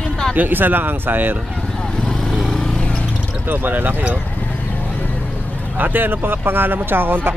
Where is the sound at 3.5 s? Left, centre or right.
Right.